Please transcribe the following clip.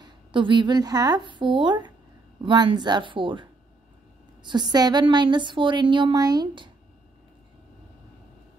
So we will have 4 ones are 4. So 7 minus 4 in your mind.